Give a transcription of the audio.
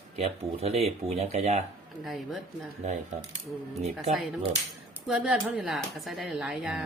แกะปูทะเลปูหยังกะยา ได้เบิดนะ ได้ครับ หนีบ ก็ใส่น้ำ กับ ครัวเรือนเฮานี่ล่ะ ก็ใส่ได้หลายอย่า